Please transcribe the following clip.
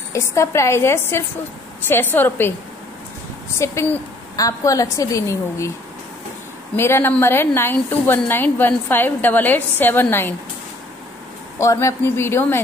इसका प्राइस है सिर्फ 600 रुपये, शिपिंग आपको अलग से देनी होगी। मेरा नंबर है 9219158879 और मैं अपनी वीडियो में।